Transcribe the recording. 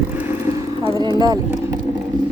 అది నిండాలి.